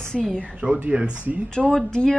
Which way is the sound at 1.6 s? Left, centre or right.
Centre.